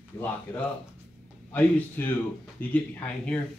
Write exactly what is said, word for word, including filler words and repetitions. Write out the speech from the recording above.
You lock it up. I used to, you get behind here.